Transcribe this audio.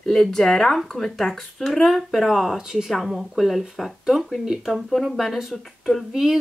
Leggera come texture, però ci siamo, quello è l'effetto. Quindi tampono bene su tutto il viso.